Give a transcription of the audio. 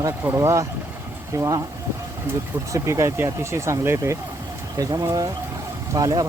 खोडवा किंवा जे पुढचं पीक आहे ते अतिशय चांगलं येते. त्याच्यामुळं पाल्या.